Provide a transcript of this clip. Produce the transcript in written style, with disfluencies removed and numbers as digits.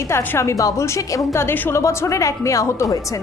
তার স্বামী বাবুল শেখ এবং তাদের 16 বছরের এক মেয়ে আহত হয়েছেন।